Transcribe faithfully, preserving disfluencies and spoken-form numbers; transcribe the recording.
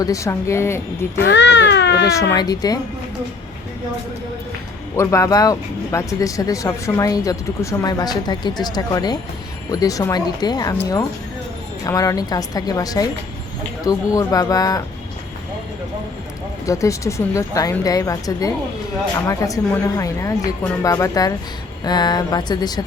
ওদের সঙ্গে দিতে, ওদের সময় দিতে। ওর বাবা বাচ্চাদের সাথে সবসময় যতটুকু সময় বাসায় থাকে চেষ্টা করে ওদের সময় দিতে। আমিও, আমার অনেক কাজ থাকে বাসায়, তবু ওর বাবা যথেষ্ট সুন্দর টাইম দেয় বাচ্চাদের। আমার কাছে মনে হয় না যে কোনো বাবা তার বাচ্চাদের সাথে।